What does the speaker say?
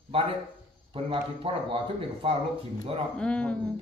บัดนี้เพิ่นว่าผิดพรบชุดนี้ก็ฟ้าวลบถิ่มตัวเนาะ